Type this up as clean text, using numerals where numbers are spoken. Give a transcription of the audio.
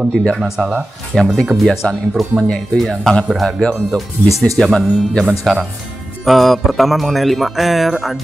Tidak masalah. Yang penting kebiasaan improvementnya itu yang sangat berharga untuk bisnis zaman zaman sekarang. Pertama mengenai 5R.